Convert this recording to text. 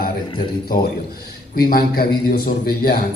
Il territorio. Qui manca videosorveglianza.